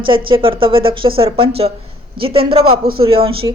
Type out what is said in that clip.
पंचायतचे कर्तव्यदक्ष sarpanch Jitendra Bapu Suryavanshi.